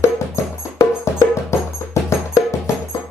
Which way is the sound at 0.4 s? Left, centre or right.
Left.